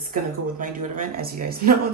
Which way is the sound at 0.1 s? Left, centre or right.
Right.